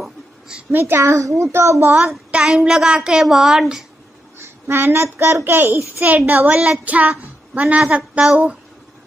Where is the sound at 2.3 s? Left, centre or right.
Centre.